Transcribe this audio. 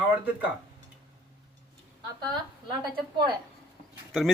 आवडतात का? आता लाटायच्यात पोळ्या. तर.